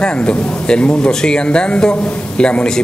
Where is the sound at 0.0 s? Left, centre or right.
Centre.